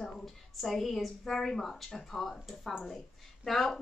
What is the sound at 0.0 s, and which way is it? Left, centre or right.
A woman's voice, centre.